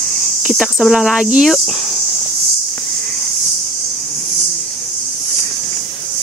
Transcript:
Kita ke sebelah lagi yuk.